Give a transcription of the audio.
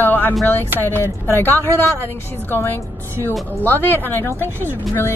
So I'm really excited that I got her that. I think she's going to love it, and I don't think she's really